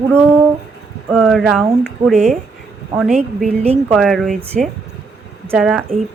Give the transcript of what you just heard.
পুরো রাউন্ড করে অনেক বিল্ডিং করা রয়েছে। যারা এই।